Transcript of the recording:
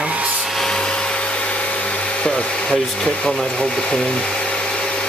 Amps. Put a hose clip on there to hold the pin in.